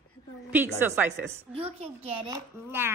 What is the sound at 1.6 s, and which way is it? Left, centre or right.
A child's voice, centre.